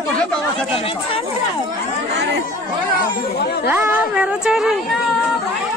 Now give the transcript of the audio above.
ला मेरो छोरी।